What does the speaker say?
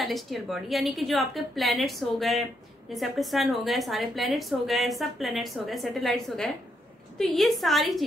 Celestial body यानी कि जो आपके प्लैनेट्स हो गए, जैसे आपके सन हो गए, सारे प्लैनेट्स हो गए, सब प्लैनेट्स हो गए, सैटेलाइट्स हो गए, तो ये सारी चीजें।